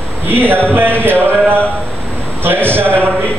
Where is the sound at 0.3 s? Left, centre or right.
Right.